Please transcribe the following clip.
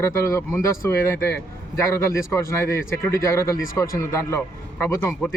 ముందస్తు ఏదైతే జాగ్రత్తలు తీసుకోవాల్సిన, సెక్యూరిటీ జాగ్రత్తలు తీసుకోవాల్సిన దాంట్లో ప్రభుత్వం పూర్తి.